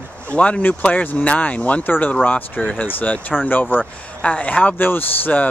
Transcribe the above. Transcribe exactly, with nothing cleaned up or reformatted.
A lot of new players, nine, one-third of the roster has uh, turned over. Uh, how have those uh,